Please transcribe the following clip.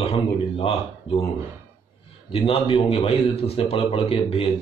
अल्हम्दुलिल्लाह जो हैं जिन्नात भी होंगे भाई, तो उसने पढ़ पढ़ के।